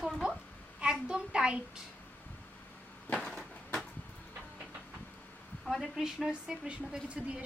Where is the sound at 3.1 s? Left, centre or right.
Centre.